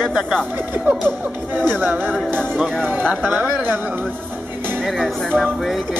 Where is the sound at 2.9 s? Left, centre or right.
Right.